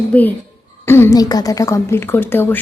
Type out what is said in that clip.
এই কাঁথাটা কমপ্লিট করতে অবশ্য।